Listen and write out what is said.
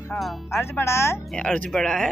हाँ, अर्ज बड़ा है। अर्ज बड़ा है।